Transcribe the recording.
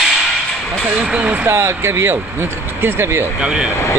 Asta ¿dónde está Gabriel? ¿Quién es Gabriel? Gabriel.